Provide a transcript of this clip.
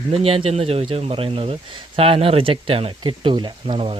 ഇന്ന് ഞാൻ ചെന്ന് ചോദിച്ചതും പറയുന്നത് സാധനം റിജക്റ്റാണ്, കിട്ടൂല എന്നാണ് പറയുന്നത്.